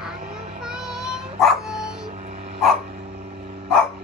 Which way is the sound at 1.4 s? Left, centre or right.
Centre.